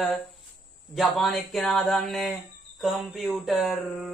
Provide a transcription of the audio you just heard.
ජපාන එක්කෙනා හදන්නේ කම්පියුටර්.